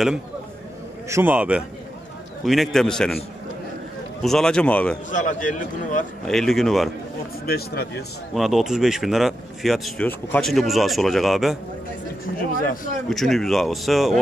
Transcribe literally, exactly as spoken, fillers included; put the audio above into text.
Şu mu abi? Bu inek de mi senin? Buzalacı mı abi? Buzalacı elli günü var. elli günü var. otuz beş lira diyoruz. Buna da otuz beş bin lira fiyat istiyoruz. Bu kaçıncı buzağısı olacak abi? Üçüncü buzağısı. Üçüncü buzağısı.